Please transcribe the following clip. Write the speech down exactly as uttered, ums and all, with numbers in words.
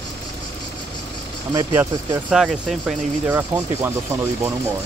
A me piace scherzare sempre nei video racconti quando sono di buon umore.